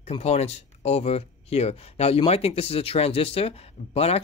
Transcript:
components over here. Now you might think this is a transistor, but